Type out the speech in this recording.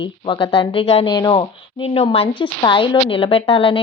ఒక తండ్రిగా నేను నిన్ను మంచి స్థాయిలో నిలబెట్టాలనే.